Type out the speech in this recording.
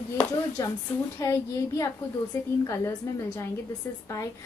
ये जो जंपसूट है ये भी आपको 2 से 3 कलर्स में मिल जाएंगे। This is by